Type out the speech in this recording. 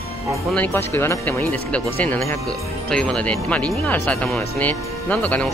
こんなに詳しく言わなくてもいいんですけど、5700というもので、まあ、リニューアルされたものですね。何度かね、